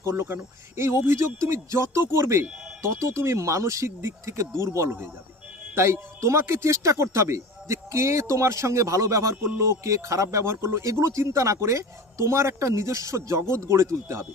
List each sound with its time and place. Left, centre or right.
0.0 s speech: right